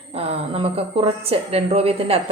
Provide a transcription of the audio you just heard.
നമുക്ക് കുറച്ച് ഡെൻഡ്രോബിയത്തിന്റെ അത്ര.